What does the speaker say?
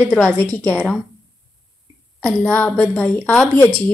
दरवाजे की कह रहा हूँ। अल्लाह आबिद भाई, आप भी अजीब।